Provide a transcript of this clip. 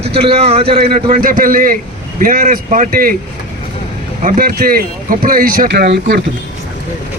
అతిథులుగా హాజరైనటువంటి పెళ్లి BRS party అభ్యర్థి కొప్పుల ఈశ్వర్ కోరుతున్నారు.